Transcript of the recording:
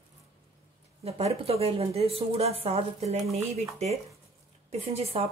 இந்த பருப்பு தொகையில் வந்து சூடாக சாதத்தில் நெய் விட்டு பிசைஞ்சு.